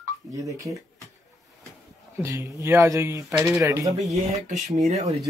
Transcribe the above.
ये देखें। जी, ये आ जाएगी पहली वैरायटी। ये है कश्मीर।